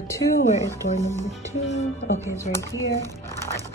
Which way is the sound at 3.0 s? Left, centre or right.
Centre.